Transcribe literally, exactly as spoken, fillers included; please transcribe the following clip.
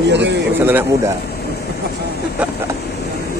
Urusan anak muda.